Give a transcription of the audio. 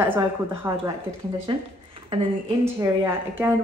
That is why I've called the hardwork good condition. And then the interior, again,